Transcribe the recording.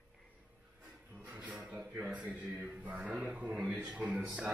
Vamos fazer uma tapioca de banana com leite condensado.